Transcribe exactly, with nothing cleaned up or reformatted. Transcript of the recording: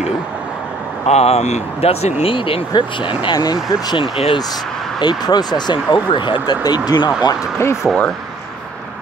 Um, doesn't need encryption, and encryption is a processing overhead that they do not want to pay for.